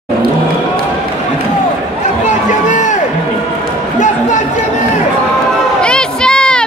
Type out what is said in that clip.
Y'a pas de Diamé. Y'a pas de Diamé. Hichem.